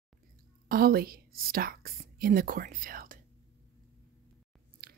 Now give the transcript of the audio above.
Ollie stalks in the cornfield.